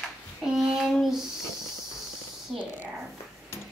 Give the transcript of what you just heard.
And here.